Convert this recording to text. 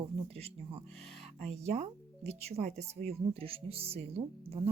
Внутрішнього я, відчувайте свою внутрішню силу, вона.